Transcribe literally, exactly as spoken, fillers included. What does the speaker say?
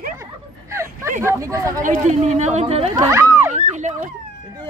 Ay, Janina ko talaga. Sila oh. Hindi.